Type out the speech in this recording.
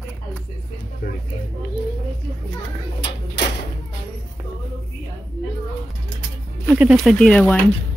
Look at this Adidas one.